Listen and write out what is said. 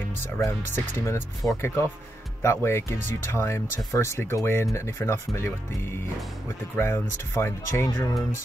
Around 60 minutes before kickoff. That way it gives you time to firstly go in, and if you're not familiar with the grounds, to find the changing rooms.